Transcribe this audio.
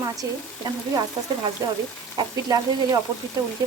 আছে এরকমভাবেই আস্তে আস্তে ভাজতে হবে। এক পিঠ লাল হয়ে গেলে অপর পিঠটা উল্টে।